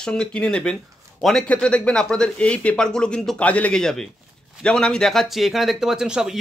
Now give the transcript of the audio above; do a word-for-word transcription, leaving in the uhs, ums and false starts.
একসঙ্গে কিনে নেবেন। অনেক ক্ষেত্রে দেখবেন আপনাদের এই পেপারগুলো কিন্তু কাজে লেগে যাবে। যেমন আমি দেখাচ্ছি, এখানে দেখতে পাচ্ছেন সব।